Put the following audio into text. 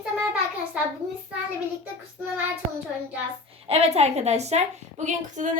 Merhaba arkadaşlar. Bugün sizlerle birlikte kutusuna ver challenge oynayacağız. Evet arkadaşlar, bugün kutuda